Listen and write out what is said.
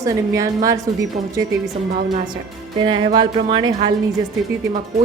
અને મ્યાનમાર સુધી પહોંચે તેવી સંભાવના છે. તેના અહેવાલ પ્રમાણે હાલની જે સ્થિતિ તેમાં કોઈ